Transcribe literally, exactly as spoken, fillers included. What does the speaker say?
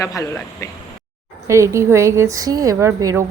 ভালো লাগবে। রেডি হয়ে গেছি, এবার বেরোবো।